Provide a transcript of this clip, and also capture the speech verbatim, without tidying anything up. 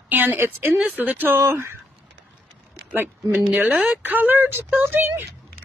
And it's in this little, like, manila colored building.